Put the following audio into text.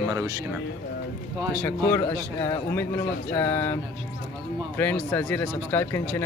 مره وش کنه. تشکر. امید مونم فرندز ازی ره سبسکرایب کنین چینل.